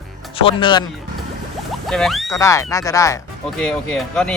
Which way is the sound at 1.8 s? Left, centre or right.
Centre.